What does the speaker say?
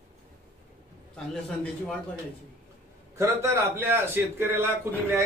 चांगल्या संधीची वाट बघायची. खरं तर आपल्या शेतकऱ्याला कुणी न्याय.